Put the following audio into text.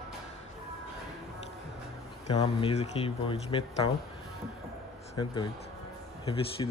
Tem uma mesa aqui de metal. Você é doido. Revestido.